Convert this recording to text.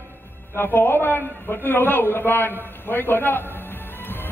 Là phó ban vật tư đấu thầu của tập đoàn. Mời anh Tuấn ạ.